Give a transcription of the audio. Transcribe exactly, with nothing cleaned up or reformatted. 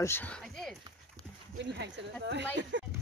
I did. When you hated it though.